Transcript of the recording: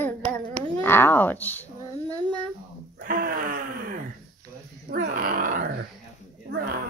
Ouch. Rawr! Rawr!